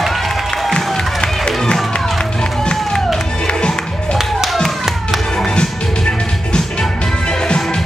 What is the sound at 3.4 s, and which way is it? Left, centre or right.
Music, centre.